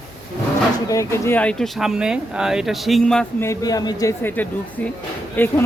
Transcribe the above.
600 টাকা কেজি। আর একটু সামনে এটা শিং মাছ মেবি, আমি যে সাইডে ঢুকছি এখানে।